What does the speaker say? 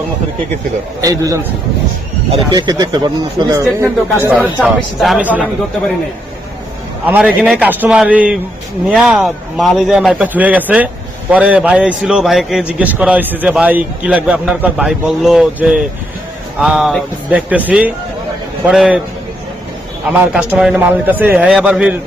কর্মচারী কে কে ছিল? এই দুজন ছিল। আরে কে কে দেখছে ঘটনাস্থলে? আমি ছিলাম। ধরতে পারি নাই। আমার এখানে কাস্টমার নিয়ে মাল এই যে মাইপা ছুঁয়ে গেছে। পরে ভাই আইছিল, ভাইকে জিজ্ঞেস করা হয়েছে যে ভাই কি লাগবে আপনার? কয় ভাই বললো যে দেখতেছি। পরে আমার কাস্টমার এনে মাল নিতেছে, হ্যাঁ আবার ফির।